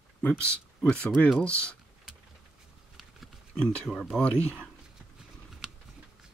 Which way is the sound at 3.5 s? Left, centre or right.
Centre.